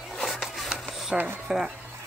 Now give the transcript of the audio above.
Sorry for that.